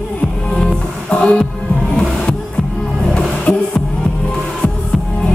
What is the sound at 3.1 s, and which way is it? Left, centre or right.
Music, centre.